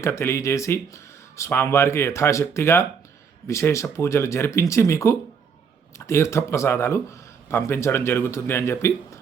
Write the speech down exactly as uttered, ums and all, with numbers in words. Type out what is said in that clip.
తెలియజేసి స్వామివారికి యథాశక్తిగా విశేష పూజలు జరిపించి మీకు తీర్థప్రసాదాలు పంపించడం జరుగుతుంది అని చెప్పి.